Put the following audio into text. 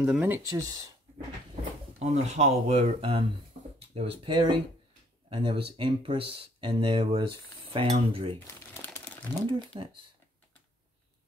The miniatures on the whole were, there was Perry, and there was Empress, and there was Foundry. I wonder if that's...